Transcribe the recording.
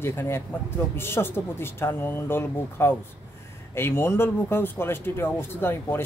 যেখানে একমাত্র বিশ্বস্ত প্রতিষ্ঠান মণ্ডল বুক হাউস। এই মণ্ডল বুক হাউস কলেজ স্ট্রিটে অবস্থিত। আমি পরে।